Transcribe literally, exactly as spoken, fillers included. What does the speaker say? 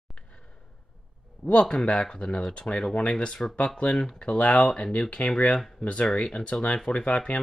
Welcome back with another tornado warning. This for Bucklin, Callao, and New Cambria, Missouri until nine forty-five p m.